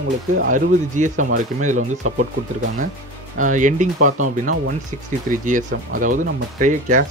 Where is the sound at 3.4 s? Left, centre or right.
Right.